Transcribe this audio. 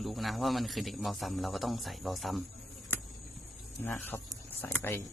ดูนะว่ามันคือเด็กเบาซัมเราก็ต้องใส่เบาซัม นะครับ ใส่ไป